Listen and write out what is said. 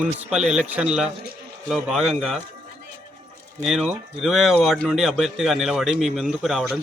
Municipal ఎలక్షన్లలో భాగంగా నేను 20వ వార్డు నుండి అభ్యర్థిగా నిలబడి మీ ముందుకు రావడం.